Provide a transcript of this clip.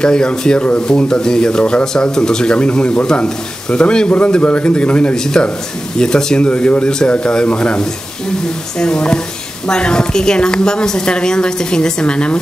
Caigan fierro de punta, tiene que ir a trabajar a Salto, entonces el camino es muy importante. Pero también es importante para la gente que nos viene a visitar y está haciendo de que Verdier sea cada vez más grande. Seguro. Bueno, Quique, nos vamos a estar viendo este fin de semana.